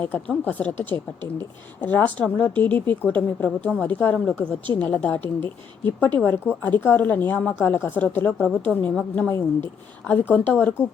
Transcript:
నాయకత్వం కసరత్తు చేపట్టింది. రాష్ట్రంలో టీడీపీ కూటమి ప్రభుత్వం అధికారంలోకి వచ్చి నెల దాటింది. ఇప్పటి వరకు అధికారుల నియామకాల కసరత్తులో ప్రభుత్వం నిమగ్నమై ఉంది. అవి కొంతవరకు.